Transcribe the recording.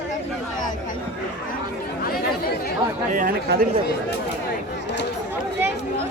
খাদিম।